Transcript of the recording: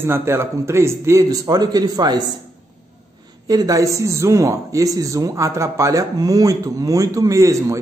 Na tela com três dedos, olha o que ele faz. Ele dá esse zoom, ó. E esse zoom atrapalha muito, muito mesmo.